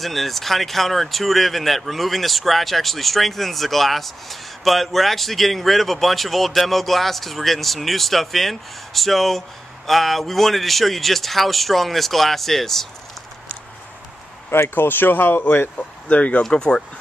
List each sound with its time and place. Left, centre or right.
0.0 s speech: centre
14.5 s speech: left
16.1 s speech: left
16.4 s speech: centre